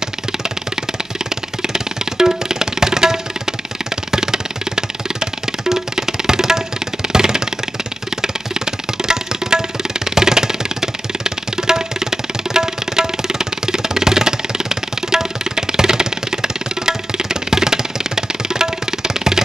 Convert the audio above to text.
(no speech)